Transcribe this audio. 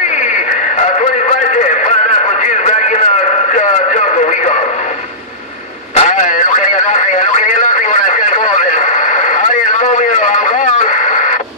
2510, Pineapple Juice back in our jungle. We gone. All right, I don't hear nothing. I don't hear nothing when I 10-12 then. All right, mobile, I'm gone.